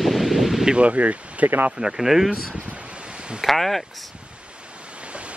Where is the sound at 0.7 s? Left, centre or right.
Right.